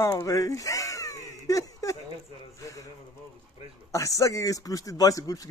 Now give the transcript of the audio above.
Бе. Сега се разяде, няма да мога да го спреш, бе. А сега ги изплющи 20 кучки.